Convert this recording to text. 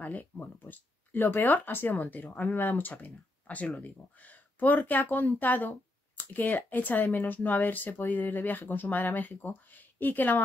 ¿Vale? Bueno, pues lo peor ha sido Montero. A mí me da mucha pena, así os lo digo. Porque ha contado que echa de menos no haberse podido ir de viaje con su madre a México y que la